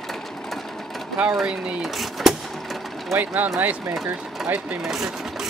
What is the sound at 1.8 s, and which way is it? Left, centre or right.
Speech, centre.